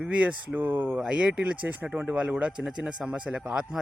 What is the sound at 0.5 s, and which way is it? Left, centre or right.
Speech, right.